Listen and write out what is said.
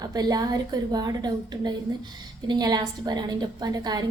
അപ്പോൾ എല്ലാവർക്കും ഒരുപാട് ഡൗട്ട് ഉണ്ടായിരുന്നു. പിന്നെ ഞാൻ ലാസ്റ്റ് പറയാണ് എന്റെ ഉപ്പാന്റെ കാര്യം.